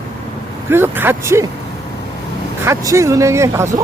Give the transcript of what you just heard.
그래서 같이 은행에 가서.